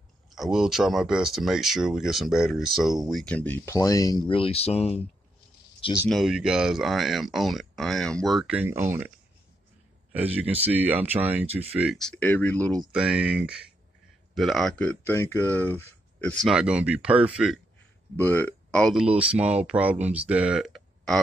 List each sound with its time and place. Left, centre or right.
0.3 s speech: centre; by 6.0 s left
6.0 s speech: centre
10.1 s speech: centre
18.1 s speech: centre